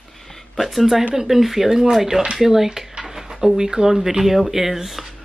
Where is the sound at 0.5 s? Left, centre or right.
Centre.